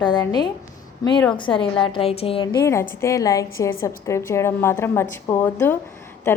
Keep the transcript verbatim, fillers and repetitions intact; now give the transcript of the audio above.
ఉంటుందండి. మీరు ఒకసారి ఇలా ట్రై చేయండి. నచ్చితే like, share, subscribe చేయడం మాత్రం మర్చిపోవద్దు.